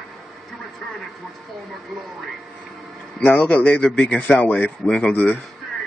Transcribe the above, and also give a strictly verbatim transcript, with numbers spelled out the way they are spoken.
To return it to its former glory. Now look at Laserbeak and Soundwave when it comes to this.